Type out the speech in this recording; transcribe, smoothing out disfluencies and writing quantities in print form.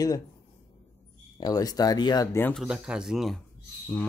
Ela estaria dentro da casinha.